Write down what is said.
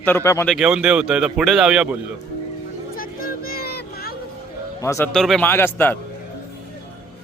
70 रुपयामध्ये घेऊन देऊ तर पुढे जाऊया बोललो. 70 रुपये महाग. मग 70 रुपये महाग असतात.